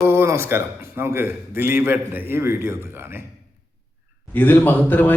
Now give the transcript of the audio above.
നമസ്കാരം. നമുക്ക് ദിലീപേട്ടന്റെ ഈ വീഡിയോ ഒന്ന് കാണേ. ഇതിൽ മഹത്തരമായ.